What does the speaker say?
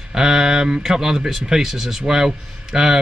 A couple of other bits and pieces as well.